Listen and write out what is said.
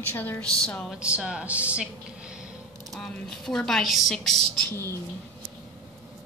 Each other, so it's 4 by 16.